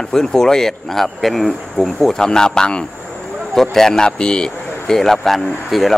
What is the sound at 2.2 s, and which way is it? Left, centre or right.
Speech, centre.